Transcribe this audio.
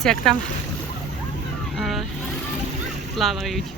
Як там плавають.